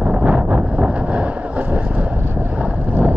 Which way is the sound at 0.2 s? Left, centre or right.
Right.